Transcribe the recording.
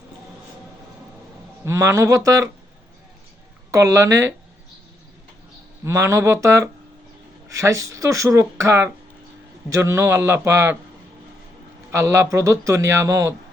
মানবতার কল্যাণে, মানবতার স্বাস্থ্য সুরক্ষার জন্য আল্লাহ পাক, আল্লাহ প্রদত্ত নিয়ামত।